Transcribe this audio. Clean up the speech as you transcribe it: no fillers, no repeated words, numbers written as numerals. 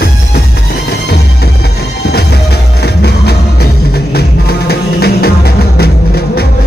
(no speech)